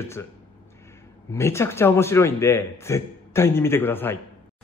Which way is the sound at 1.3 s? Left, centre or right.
Centre.